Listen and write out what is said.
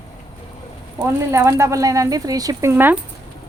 Only 1199 అండి, free shipping ma'am.